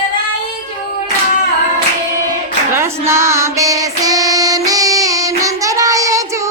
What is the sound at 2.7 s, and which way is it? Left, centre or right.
Female singing, centre.